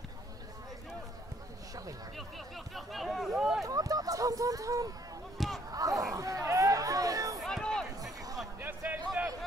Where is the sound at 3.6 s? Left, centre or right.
Right.